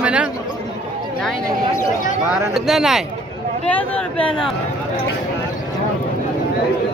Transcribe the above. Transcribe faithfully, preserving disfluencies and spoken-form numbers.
ना नहीं नहीं बारह कितना ना है? तेरह सौ रुपया ना।